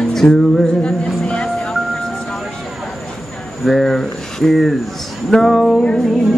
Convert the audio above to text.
To it. There is no